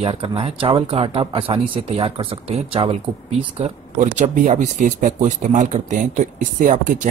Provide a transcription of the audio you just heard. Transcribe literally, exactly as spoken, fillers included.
तैयार करना है। चावल का आटा आप आसानी से तैयार कर सकते हैं चावल को पीस कर, और जब भी आप इस फेस पैक को इस्तेमाल करते हैं तो इससे आपके चेहरे।